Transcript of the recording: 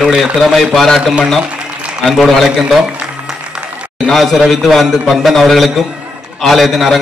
அவருடைய திறமை பாராட்டும் வண்ணம் அன்போடு அழைக்கின்றோம். நாசுர வித்துவான் பண்பன் அவர்களுக்கும் ஆலயத்தின்.